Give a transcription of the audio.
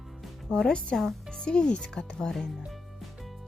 Порося свійська тварина.